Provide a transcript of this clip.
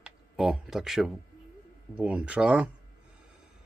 O, tak się włącza.